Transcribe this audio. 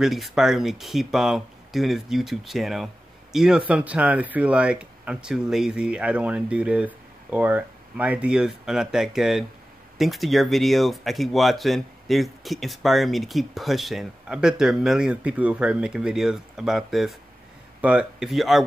Really inspiring me to keep on doing this YouTube channel. Even though sometimes I feel like I'm too lazy, I don't want to do this, or my ideas are not that good. Thanks to your videos, I keep watching. They keep inspiring me to keep pushing. I bet there are millions of people who are probably making videos about this. But if you are